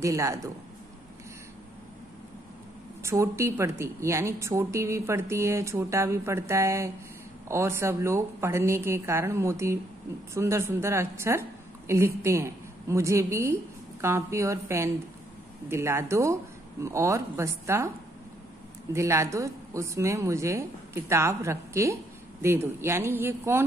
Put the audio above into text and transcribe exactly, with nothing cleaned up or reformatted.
दिला दो। छोटी पढ़ती यानी छोटी भी पढ़ती है, छोटा भी पढ़ता है और सब लोग पढ़ने के कारण मोती सुंदर सुंदर अक्षर लिखते हैं। मुझे भी कॉपी और पेन दिला दो और बस्ता दिला दो, उसमें मुझे किताब रख के दे दो। यानी ये कौन।